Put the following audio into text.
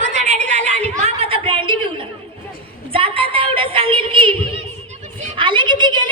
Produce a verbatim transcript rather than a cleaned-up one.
Daddy झाला आणि बाप आता ब्रँडी पिऊ लागला. जाता एवढं सांगेल की आले किती गेले.